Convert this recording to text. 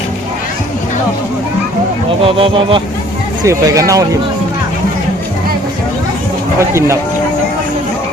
บ่บ่บ่บ่บ่ ซื้อไปก็เน่าทิ่ม บ่กินดอก